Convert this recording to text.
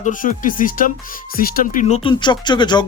আদর্শ একটি সিস্টেমটি নতুন চকচকে।